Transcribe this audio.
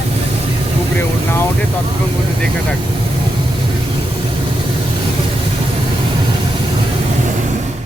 উপরে না ওঠে ততক্ষণ পর্যন্ত দেখতে থাকবো।